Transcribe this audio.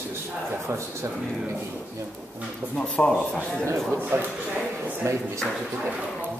Yeah, 5, 6, 7. Yeah. But not far off, actually. No, look, Maven decided to did that.